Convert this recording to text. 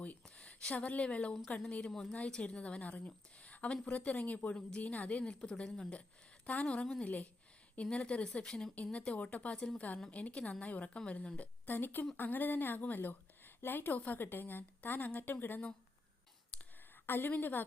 പോയി. ഷവറിലെ വെള്ളവും കണ്ണുനീരും ഒന്നായി ചേരുന്നത് അവൻ അറിഞ്ഞു. അവൻ പുറത്തിറങ്ങിയപ്പോഴും ജീന അതേ നിൽപ്പ് തുടരുന്നുണ്ട്. താൻ ഉറങ്ങുന്നില്ലേ? ഇന്നലത്തെ റിസപ്ഷനും ഇന്നത്തെ ഓട്ടപ്പാച്ചിലും കാരണം എനിക്ക് നന്നായി ഉറക്കം വരുന്നുണ്ട്. തനിക്കും അങ്ങനെ തന്നെ ആകുമല്ലോ. ലൈറ്റ് ഓഫാക്കട്ടെ ഞാൻ? താൻ അങ്ങറ്റം കിടന്നോ? അല്ലുവിന്റെ.